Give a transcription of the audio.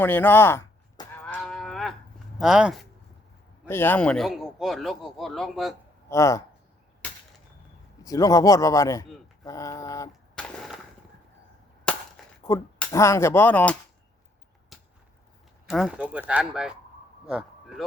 มื้อนี้เนาะ มามามา ฮะ เฮ็ดหยังมื้อนี้ ลงข้าวโพด ลงข้าวโพด ลองเบิ่ง สิลงข้าวโพดบ่บาดนี้ ขุดห่างแท้บ่เนาะ ฮะ ผสมผสานไป เออ ล